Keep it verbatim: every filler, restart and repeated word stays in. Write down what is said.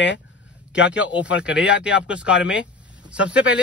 क्या क्या ऑफर करे जाते हैं आपको इस कार में। सबसे पहले।